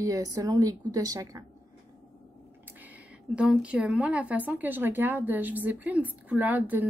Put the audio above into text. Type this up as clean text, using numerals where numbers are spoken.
Selon les goûts de chacun. Donc, moi, la façon que je regarde, je vous ai pris une petite couleur d'une